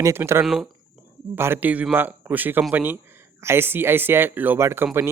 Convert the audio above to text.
आहेत मित्रांनो, भारतीय विमा कृषी company, ICICI Lombard company.